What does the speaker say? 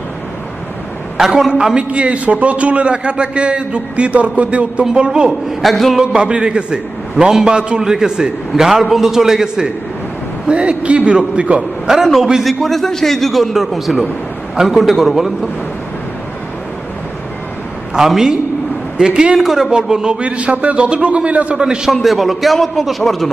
এখন আমি কি এই ছোট চুল রাখাটাকে যুক্তি তর্ক দিয়ে উত্তম বলবো? একজন লোক ভাবি রেখেছে, লম্বা চুল রেখেছে, ঘাড় বন্ধ চলে গেছে, কি বিরক্তিকর। আরে নবীজি করেছেন, সেই যুগে অন্যরকম ছিল। আমি কোনটা করবো বলেন তো? আমি একিন করে বলবো নবীর সাথে যতটুকু মিল আছে ওটা নিঃসন্দেহে বলো, কিয়ামত পর্যন্ত সবার জন্য।